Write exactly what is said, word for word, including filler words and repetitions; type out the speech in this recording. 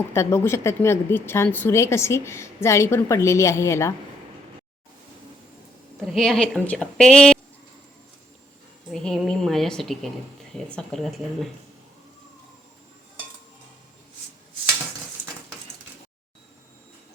फुगतात. बघू शकता तुम्ही, अगदी छान सुरेख अशी जाळी पण पडलेली आहे याला. तर हे आहेत आमचे अप्पे आणि हे मी माझ्यासाठी केलेत. हे साखर घातलेलं नाही.